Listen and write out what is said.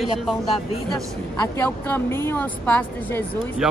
Pão da Vida. Aqui é o caminho aos passos de Jesus.